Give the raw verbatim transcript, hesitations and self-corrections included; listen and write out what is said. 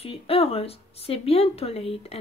Suis heureuse, c'est bientôt l'Aïd.